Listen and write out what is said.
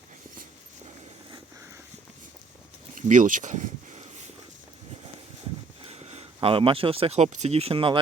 Білочка. Але бачили, цей хлопець і дівчина.